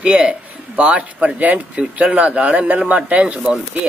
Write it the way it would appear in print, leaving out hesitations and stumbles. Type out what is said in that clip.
है। Past present future ना जाने, मिलमा टेंस बोलती है।